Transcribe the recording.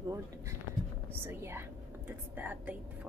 Good. So yeah, that's the update for.